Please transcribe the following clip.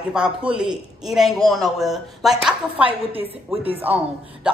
If I pull it, it ain't going nowhere. Like, I can fight with this on. The